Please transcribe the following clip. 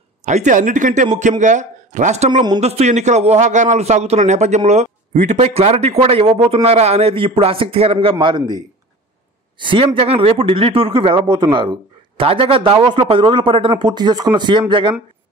అయితే అన్నిటికంటే ముఖ్యంగా రాష్ట్రంలో ముందస్తు ఎన్నికల ఊహాగానాలు సాగుతున్న నేపథ్యంలో వీటిపై క్లారిటీ కూడా ఇవ్వబోతున్నారా అనేది ఇప్పుడు ఆసక్తికరంగా మారింది. సీఎం జగన్ రేపు ఢిల్లీ టూర్కు వెళ్లబోతున్నారు. తాజాగా దావోస్లో 10 రోజుల పర్యటన పూర్తి చేసుకున్న సీఎం జగన్